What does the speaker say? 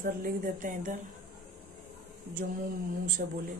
Sir लिख देते हैं इधर, जो मुंह से बोले।